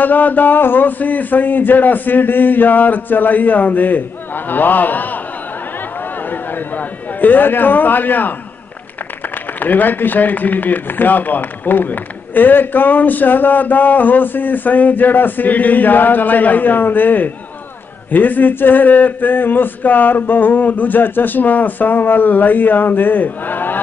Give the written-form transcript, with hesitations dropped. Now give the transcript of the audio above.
شہزادہ ہوسی سئیں جیڑھا سی ڈی یار چلائی آندے۔ واہ واہ۔ اے تالیاں، کون؟ تالیاں۔ روایتی شاعری تھیندی پئی ہے، کیا بات، خوب ہے۔ اے کون شہزادہ ہوسی سئیں جیڑھا سی ڈی یار چلائی آندے۔ ہیسی چہرے تے مسکار ٻہوں، ݙوجھا چشمہ سانول لائی آندے۔